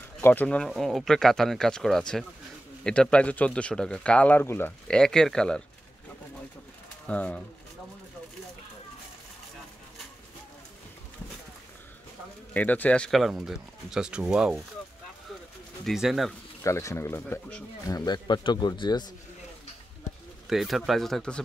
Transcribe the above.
কটনের উপরে কাতানের কাজ করা আছে। এটার প্রাইস 1400 টাকা। কালারগুলা একের কালার। হ্যাঁ, এটা হচ্ছে অ্যাশ কালার মধ্যে, just wow designer collection এগুলো। হ্যাঁ, ব্যাক পার্টটা গর্জিয়াস। তো এটার প্রাইসও থাকতেছে।